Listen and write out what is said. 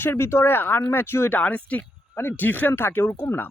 ভিতরে আনম্যাচিউরড, আনস্টিক, মানে ডিফারেন্ট থাকে ওরকম না।